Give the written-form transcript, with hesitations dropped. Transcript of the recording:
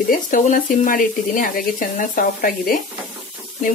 ಇದೆ. ಸ್ಟವ್ನ ಸಿಮ್ ಮಾಡಿ ಇಟ್ಟಿದ್ದೀನಿ, ಹಾಗಾಗಿ ಚೆನ್ನಾಗಿ ಸಾಫ್ಟ್ ಆಗಿದೆ.